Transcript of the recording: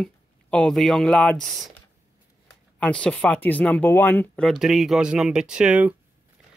All the young lads. Ansu Fati's number 1, Rodrigo's number 2.